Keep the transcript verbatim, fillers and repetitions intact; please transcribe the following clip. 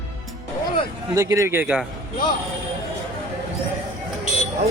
இந்த கீரை விற்காக்கா?